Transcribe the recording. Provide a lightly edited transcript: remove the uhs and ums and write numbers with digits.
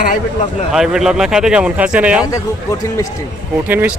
Hybrid লকনা। Hybrid লকনা খাইতে কেমন? খাচ্ছেন এই আম? খুব কঠিন মিষ্টি। কঠিন মিষ্টি।